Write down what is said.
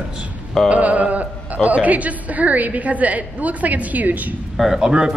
Okay. Okay, just hurry because it looks like it's huge. All right, I'll be right back.